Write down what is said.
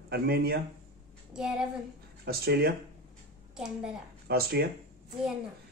Armenia, Yerevan, Australia, Canberra, Austria, Vienna.